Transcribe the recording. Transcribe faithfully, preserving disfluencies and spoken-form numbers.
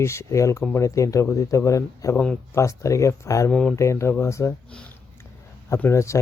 Real কোম্পানিতে interview দিতে পারেন এবং পাঁচ তারিখে ফায়ার মোমেন্টে ইন্টারভিউ আছে। আপনারা চাই।